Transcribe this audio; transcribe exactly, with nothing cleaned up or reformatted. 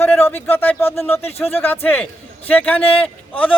অভিজ্ঞতায় পদোন্নতির সুযোগ আছে, সেখানে।